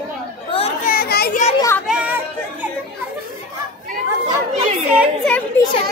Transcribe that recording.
और क्या गाइस यार, यहाँ पे same same T shirt.